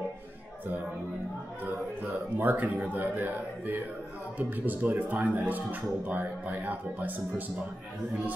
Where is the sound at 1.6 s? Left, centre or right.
Right.